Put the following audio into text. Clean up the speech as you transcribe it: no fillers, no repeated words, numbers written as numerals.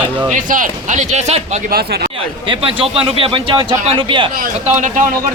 63, ખાલી 63, બાકી 62, 53, 54 રૂપિયા, 55, 56 રૂપિયા, 57, 58, 59.